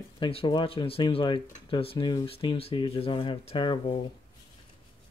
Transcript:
Thanks for watching. It seems like this new Steam Siege is going to have terrible